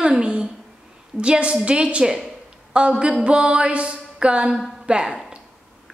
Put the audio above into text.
Me, just ditch it. All good boys gone bad.